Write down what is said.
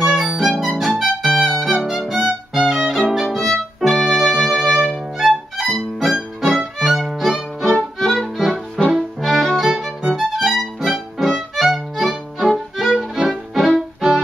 (no speech)